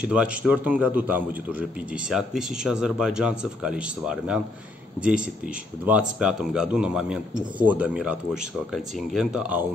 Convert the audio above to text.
В 2024 году там будет уже 50 тысяч азербайджанцев, количество армян 10 тысяч. В 2025 году на момент ухода миротворческого контингента, а он